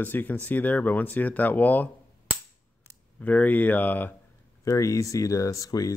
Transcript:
As you can see there, but once you hit that wall, very, very easy to squeeze.